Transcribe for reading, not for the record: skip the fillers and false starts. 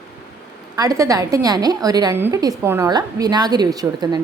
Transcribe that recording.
അടുത്തതായിട്ട് ഞാൻ ഒരു 2 ടീസ്പൂണോളം വിനാഗിരി ഒഴിച്ച് കൊടുക്കുന്നുണ്ട്.